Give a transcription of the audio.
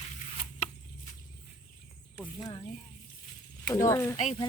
ฝนมาไง ฝนมา ดอกไอ้พ